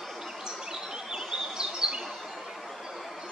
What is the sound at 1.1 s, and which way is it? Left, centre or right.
Bird vocalization, centre.